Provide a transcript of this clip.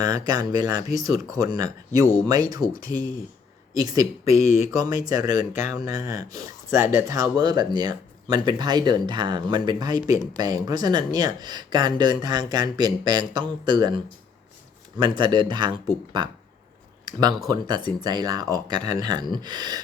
การเวลาพิสูจน์คนน่ะอยู่ไม่ถูกที่ อีก 10 ปีก็ไม่เจริญก้าวหน้าแต่ The Tower แบบเนี้ยมันเป็นไพ่เดินทาง มันเป็นไพ่เปลี่ยนแปลง เพราะฉะนั้นเนี่ยการเดินทางการเปลี่ยนแปลงต้องเตือน มันจะเดินทางปุบปับ บางคนตัดสินใจลาออกกระทันหัน